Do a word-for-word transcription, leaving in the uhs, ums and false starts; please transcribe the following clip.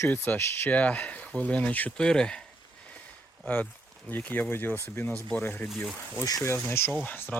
Ще хвилини чотири, які я виділив собі на збори грибів. Ось що я знайшов. Зразу.